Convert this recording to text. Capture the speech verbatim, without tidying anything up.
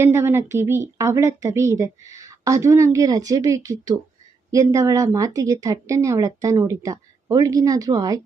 ಎಂದವನ ಕಿವಿ ಅವಳತ್ತವೇ ಇದೆ. ಅದು ನನಗೆ ರಜೆ ಬೇಕಿತ್ತು ಎಂದವಳ ಮಾತಿಗೆ ಥಟ್ಟನೆ ಅವಳತ್ತ ನೋಡಿದ್ದ. ಅವಳಿಗೇನಾದರೂ ಆಯ್ತಾ?